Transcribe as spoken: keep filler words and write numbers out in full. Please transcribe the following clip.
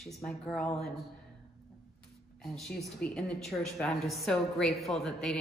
She's my girl, and and she used to be in the church, but I'm just so grateful that they